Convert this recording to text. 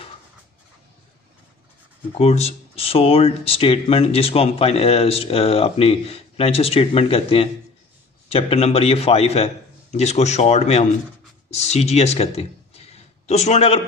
Goods sold statement, जिसको हम अपनी फाइनेंशियल स्टेटमेंट कहते हैं। चैप्टर नंबर ये 5 है, जिसको शॉर्ट में हम CGS कहते हैं। तो स्टूडेंट, अगर